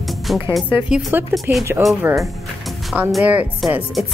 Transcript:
Okay, so if you flip the page over, on there it says, it's